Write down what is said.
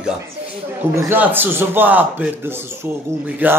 Come cazzo si fa a perdere sto come cazzo?